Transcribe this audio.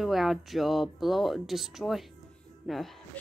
our job. Blow, destroy. No.